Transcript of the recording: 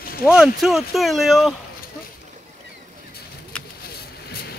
One, two, three, Leo.